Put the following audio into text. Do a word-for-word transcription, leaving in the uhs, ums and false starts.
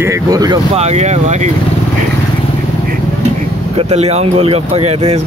ये गोलगप्पा आ गया है भाई, कतलियाम गोलगप्पा कहते हैं।